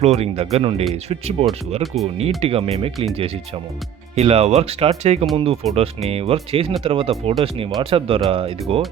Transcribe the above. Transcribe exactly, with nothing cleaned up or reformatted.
Flooring దగ్గర నుండి switch boards వరకు నీట్గా మేమే క్లీన్ చేసి ఇచ్చాము. ఇలా వర్క్ స్టార్ట్ చేయకముందు ఫొటోస్ని, వర్క్ చేసిన తర్వాత ఫొటోస్ని వాట్సాప్ ద్వారా ఇదిగో.